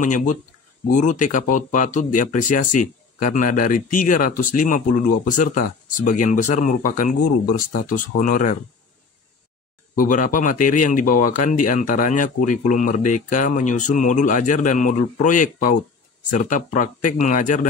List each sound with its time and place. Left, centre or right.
0.0 s speech: left
9.9 s speech: left